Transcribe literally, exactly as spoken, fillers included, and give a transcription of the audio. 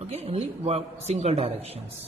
Okay, only single directions.